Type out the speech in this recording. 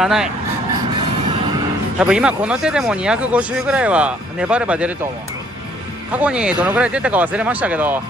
ない。多分今この手でも250ぐらいは粘れば出ると思う。過去にどのぐらい出たか忘れましたけど。